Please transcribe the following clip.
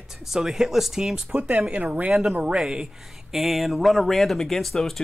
So the hitless teams, put them in a random array and run a random against those to